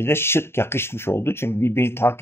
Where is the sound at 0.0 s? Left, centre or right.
Left.